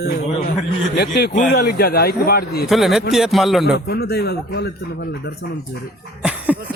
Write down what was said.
ನೆತ್ತಿ ಕೂದಲು ಇಜ್ಜದ ಐಕ್ ಬಾಡ್ದಿ. ತುಲೆ ನೆತ್ತಿ ಏತ್ ಮಲ್ಲುಂಡು. ಪೊಣ್ಣು ದೈವ ಕೋಲೆತ್ತನ ಬಲ್ಲೆ ದರ್ಶನ ಅಂತೀರಿ.